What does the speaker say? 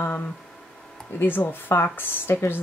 These little fox stickers.